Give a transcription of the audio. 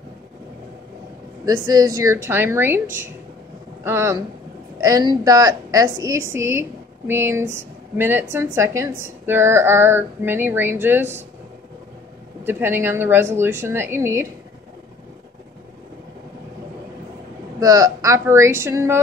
This is your time range. N.SEC means minutes and seconds. There are many ranges depending on the resolution that you need. The operation mode.